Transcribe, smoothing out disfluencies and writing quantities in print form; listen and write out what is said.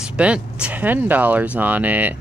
Spent $10 on it.